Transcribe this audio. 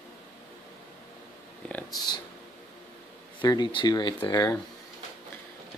Yeah, it's 32 right there.